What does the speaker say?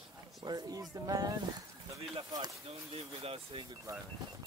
Where is the man? The Villa Park, don't leave without saying goodbye.